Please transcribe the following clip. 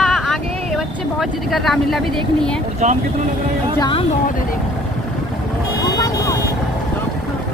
आगे बच्चे बहुत जिद कर रामलीला भी देखनी है। और जाम कितना लग रहा है यार? जाम बहुत है देखो।